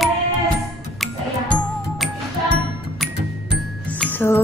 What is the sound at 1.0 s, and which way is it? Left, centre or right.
Music, centre.